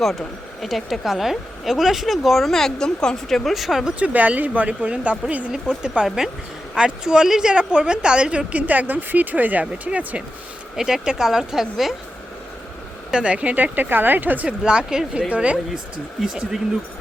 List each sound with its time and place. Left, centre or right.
0.0 s speech: centre
4.0 s a woman's voice: right
10.8 s speech: centre
13.1 s a woman's voice: centre; by 14.4 s right
14.4 s a woman's voice: centre